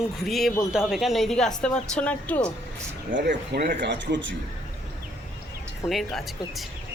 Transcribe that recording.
ঘুরিয়ে বলতে হবে কেন? এইদিকে আসতে পারছো না একটু? আরে ফোনের কাজ করছি। ফোনের কাজ করছি।